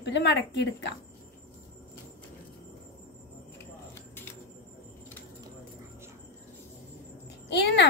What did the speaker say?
മടക്കിയെടുക്കാം. ഇനി